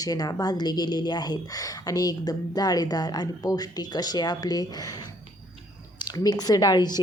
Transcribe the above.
ना भाजले गेलेले आहेत आणि एकदम जाळीदार आणि पौष्टिक असे आपले मिक्स डाळीचे.